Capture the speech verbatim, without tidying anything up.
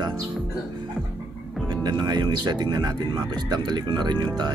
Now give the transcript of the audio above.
Maganda na nga yung isa. Tingnan natin mga kuys. Tanggalin ko na rin yung tae.